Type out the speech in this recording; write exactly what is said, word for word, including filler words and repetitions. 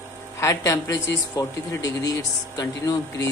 Head temperature is forty-three degree, it's continue increase.